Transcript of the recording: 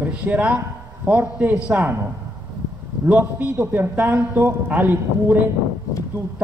Crescerà forte e sano. Lo affido pertanto alle cure di tutta